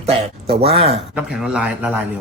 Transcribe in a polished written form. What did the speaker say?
แตก แต่ว่าน้ำแข็งละลายละลายเร็ว